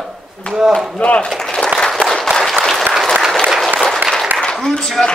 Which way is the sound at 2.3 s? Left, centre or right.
Centre.